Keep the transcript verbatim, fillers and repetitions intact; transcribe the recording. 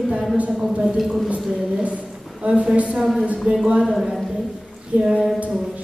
Invitarnos a compartir con ustedes. Our first song is Vengo a Adorarte, Here I Am to Worship.